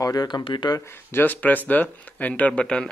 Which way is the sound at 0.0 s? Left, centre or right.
Left.